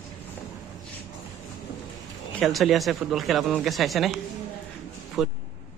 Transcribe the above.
খেল চলি আছে, ফুটবল খেল, আপোনালোকে চাইছেনে?